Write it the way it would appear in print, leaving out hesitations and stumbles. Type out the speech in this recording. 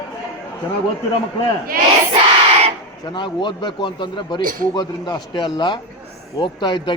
ಚೆನ್ನಾಗಿ ಓದ್ತೀರಾ ಮಕ್ಕಳೇ? ಚೆನ್ನಾಗಿ ಓದಬೇಕು ಅಂತಂದ್ರೆ ಬರೀ ಕೂಗೋದ್ರಿಂದ ಅಷ್ಟೇ ಅಲ್ಲ, ಹೋಗ್ತಾ ಇದ್ದಂಗೆ.